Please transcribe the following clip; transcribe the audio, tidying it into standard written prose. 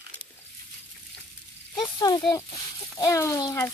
This one didn't, it only has